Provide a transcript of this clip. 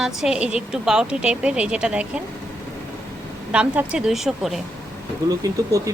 আছে এই যে একটু বাউটি টাইপের, এই যেটা দেখেন, দাম থাকছে 200 করে। এগুলো কিন্তু প্রতি।